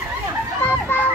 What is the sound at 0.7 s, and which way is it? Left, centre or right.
Children playing, left.